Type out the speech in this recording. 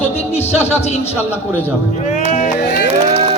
যতদিন নিঃশ্বাস আছে ইনশাল্লাহ করে যাবে।